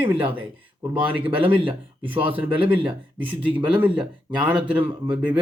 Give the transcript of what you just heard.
ഇല്ലാതായി. കുർബാനയ്ക്ക് ബലമില്ല, വിശ്വാസത്തിന് ബലമില്ല, വിശുദ്ധിക്ക് ബലമില്ല, ജ്ഞാനത്തിനും.